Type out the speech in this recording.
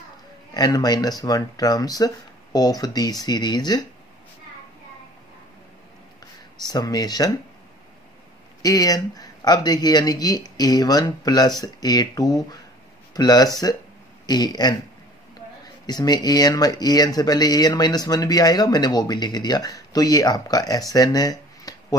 N minus 1 terms of the series summation a n। अब देखिए यानी कि a1 plus a2 plus a n, इसमें a n से पहले a n minus 1 भी आएगा, मैंने वो भी लिख दिया। तो ये आपका Sn है। और